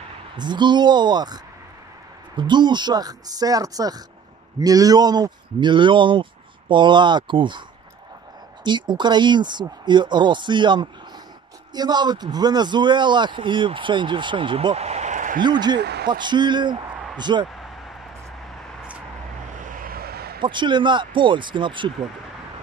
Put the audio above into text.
W głowach, w duszach, sercach milionów, milionów Polaków i Ukraińców, i Rosjan, i nawet w Wenezuelach, i wszędzie, wszędzie, bo ludzie patrzyli na Polskę na przykład.